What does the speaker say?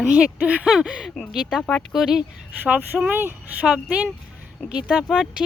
আমি একটু গীতা পাঠ করি সব সময়, সব দিন গীতা পাঠ।